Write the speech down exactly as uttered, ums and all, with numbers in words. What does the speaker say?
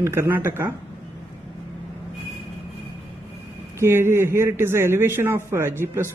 In Karnataka. Here, here it is the elevation of uh, G plus.